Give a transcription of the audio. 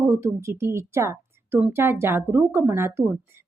तुमची ती इच्छा तुमच्या जागरूक मनातून.